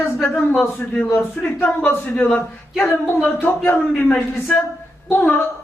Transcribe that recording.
Cezbeden bahsediyorlar, sülükten bahsediyorlar. Gelin bunları toplayalım bir meclise. Bunları